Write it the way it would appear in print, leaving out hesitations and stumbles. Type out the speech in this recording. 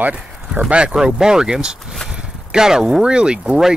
Or Backrow Bargains. Got a really great